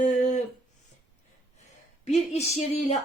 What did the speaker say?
Bir iş yeriyle.